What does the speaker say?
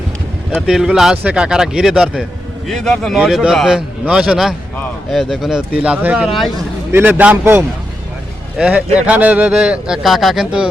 তিলগুলো আসছে কাকারা ঘিরে ধরতে, ঘিরে ধরতে 900 না? এই দেখুন তিল আছে, তিলের দাম কম। এখানে কাকা কিন্তু।